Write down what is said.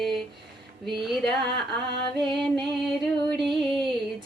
વીરા આવે ને રૂડી.